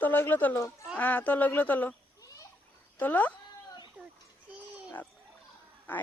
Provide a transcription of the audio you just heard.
তোলো, এগুলো তোলো। হ্যাঁ তোলো, এগুলো তোলো, তোলো।